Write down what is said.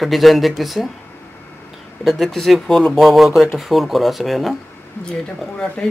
একটা ডিজাইন দেখতেছি, এটা দেখতেছি ফুল বড় বড় করে একটা ফুল করা আছে ভাইয়া, না? জি, এটা পুরাটাই।